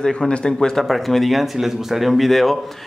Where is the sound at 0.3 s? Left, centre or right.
Left.